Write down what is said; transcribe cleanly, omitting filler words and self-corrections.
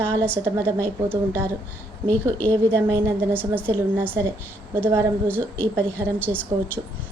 చాలా సతమతమైపోతూ ఉంటారు. మీకు ఏ విధమైన ధన సమస్యలు ఉన్నా సరే బుధవారం రోజు ఈ పరిహారం చేసుకోవచ్చు.